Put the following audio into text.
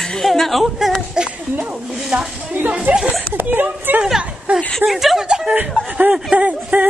No. No, you do not. You don't do that. You don't do that. You don't.